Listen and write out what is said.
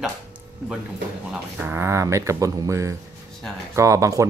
กับบนถุงมือของเราเนี่ย เม็ดกับบนถุงมือ ใช่ ก็บางคน